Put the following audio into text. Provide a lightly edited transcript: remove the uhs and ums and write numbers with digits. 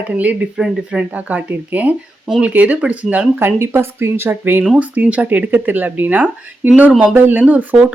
பேட்டர்ன்லேயே different டிஃப்ரெண்ட்டாக காட்டியிருக்கேன். உங்களுக்கு எது பிடிச்சிருந்தாலும் கண்டிப்பாக ஸ்க்ரீன்ஷாட் வேணும். ஸ்க்ரீன்ஷாட் எடுக்க தெரியல அப்படின்னா இன்னொரு மொபைல்லேருந்து ஒரு ஃபோட்டோ.